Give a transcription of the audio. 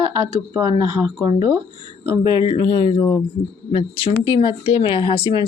ಆ ತುಪ್ಪವನ್ನು ಹಾಕ್ಕೊಂಡು ಇದು ಶುಂಠಿ ಮತ್ತು ಹಸಿಮೆಣಸು.